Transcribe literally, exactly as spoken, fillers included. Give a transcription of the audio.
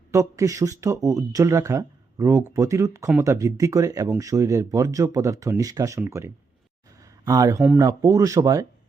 ত্বককে সুস্থ ও উজ্জ্বল রাখা, রোগ প্রতিরোধ ক্ষমতা বৃদ্ধি করে এবং শরীরের বর্জ্য পদার্থ নিষ্কাশন করে। আর হোমনা পৌরসভায়।